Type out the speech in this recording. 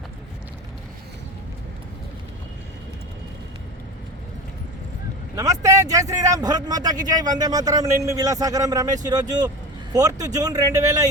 నమస్తే, జై శ్రీరామ్, భరత్ మాతాకి జై, వందే మాతరం. నేను మీ విలాసాగరం రమేష్. ఈరోజు 4th June.